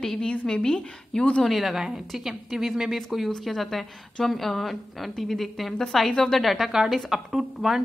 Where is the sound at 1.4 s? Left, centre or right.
Centre.